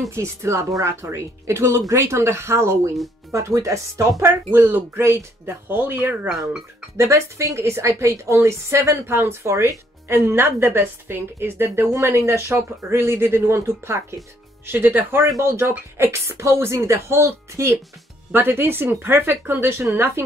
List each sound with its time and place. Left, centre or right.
0.1 s a woman's voice: right
4.2 s speech: right
6.2 s speech: centre
7.0 s a woman's voice: right
14.7 s speech: right
15.2 s a woman's voice: right
16.0 s speech: right